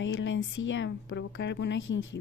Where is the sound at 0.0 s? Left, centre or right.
Left.